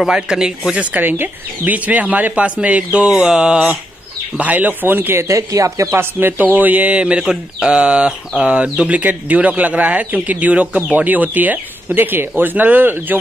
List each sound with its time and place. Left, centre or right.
0.0 s speech: centre
0.9 s speech: right; by 3.7 s centre
4.4 s speech: right
5.3 s speech: right
5.9 s speech: right